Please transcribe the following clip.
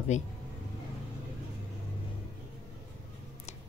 হবে।